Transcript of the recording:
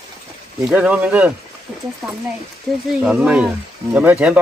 你叫什么名字？我叫三妹。这是三妹啊，有没有钱包？